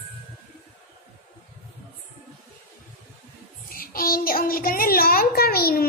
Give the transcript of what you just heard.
And உங்களுக்கு வந்து லாங்காக வேணும்.